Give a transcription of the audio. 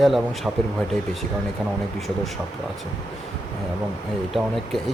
এবং সাপের ভয়টাই বেশি, কারণ এখানে অনেক বিষধর সাপ আছে এবং এটা অনেক।